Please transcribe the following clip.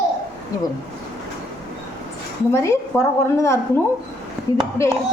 இங்க பாருங்க, இந்த மாதிரி குறை குறைன்னு தான் இருக்கணும். இது இப்படியே.